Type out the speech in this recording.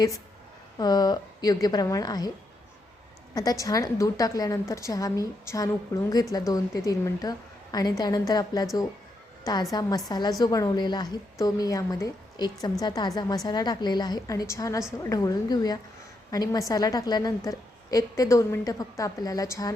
हेच योग्य प्रमाण आहे. आता छान दूध टाकल्यानंतर चहा मी छान उकळून घेतला 2 ते 3 मिनटं आणि त्यानंतर आपला जो ताजा मसाला जो बनवलेला आहे तो मी यामध्ये 1 चमचा ताजा मसाला टाकलेला आहे आणि छान असं ढवळून घेऊया. आणि मसाला टाकल्यानंतर 1 ते 2 मिनटं फक्त आपल्याला छान.